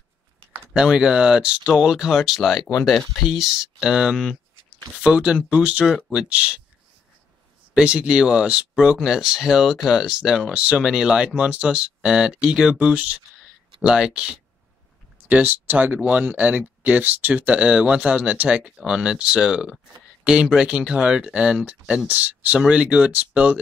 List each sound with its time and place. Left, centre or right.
0.7 s speech: centre
7.7 s speech: centre
15.2 s speech: right